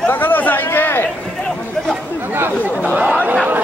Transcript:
高田さん行け。